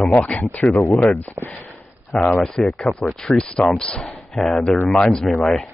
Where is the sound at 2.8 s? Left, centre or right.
Centre.